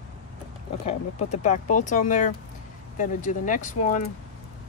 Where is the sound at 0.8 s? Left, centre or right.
Centre.